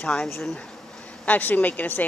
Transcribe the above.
Times and actually making a